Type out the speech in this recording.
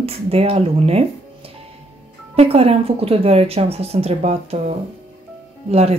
De alune, pe care am făcut-o deoarece am fost întrebată la